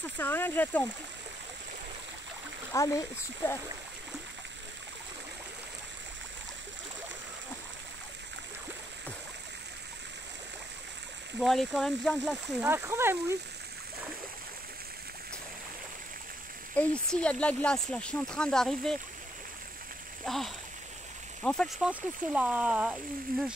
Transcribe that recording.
Ça sert à rien que j'attende. Allez, super. Bon, elle est quand même bien glacée. Hein. Ah, quand même, oui. Et ici, il y a de la glace, là. Je suis en train d'arriver. Ah. En fait, je pense que c'est le